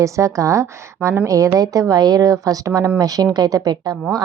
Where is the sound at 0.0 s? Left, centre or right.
Right.